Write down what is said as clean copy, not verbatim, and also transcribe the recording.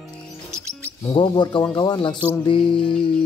Monggo buat kawan-kawan langsung di.